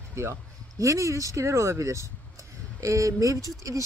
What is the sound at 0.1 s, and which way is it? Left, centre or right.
Speech, right.